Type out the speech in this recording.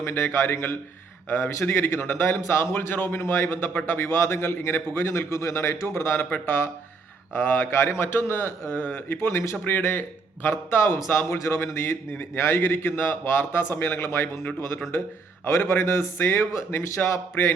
കാര്യങ്ങൾ വിശദീകരിക്കുന്നുണ്ട്. എന്തായാലും സാമുവൽ ജെറോമിനുമായി ബന്ധപ്പെട്ട വിവാദങ്ങൾ ഇങ്ങനെ പുകഞ്ഞു നിൽക്കുന്നു എന്നാണ് ഏറ്റവും പ്രധാനപ്പെട്ട കാര്യം. മറ്റൊന്ന്, ഇപ്പോൾ നിമിഷപ്രിയയുടെ ഭർത്താവും സാമുവൽ ജെറോമിനെ ന്യായീകരിക്കുന്ന വാർത്താ സമ്മേളനങ്ങളുമായി മുന്നോട്ട് വന്നിട്ടുണ്ട്. അവർ പറയുന്നത് സേവ് നിമിഷപ്രിയ.